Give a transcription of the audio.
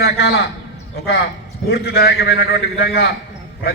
రకాల ఒక స్ఫూర్తిదాయకమైనటువంటి విధంగా.